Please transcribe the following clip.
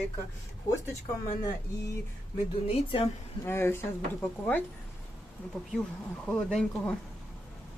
Яка хосточка в мене і медуниця. Зараз буду пакувати, поп'ю холоденького.